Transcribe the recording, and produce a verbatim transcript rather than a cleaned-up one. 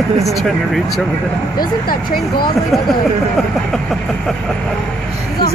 He's trying to reach over there. Doesn't that train go all the way to the...